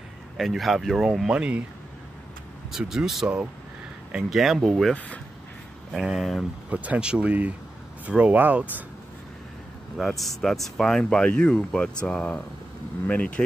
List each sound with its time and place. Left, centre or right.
0.4 s speech: centre
2.7 s speech: centre
5.9 s speech: centre
6.7 s speech: centre
9.9 s speech: centre